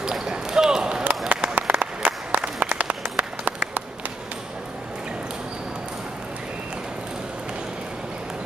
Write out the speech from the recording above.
Like that.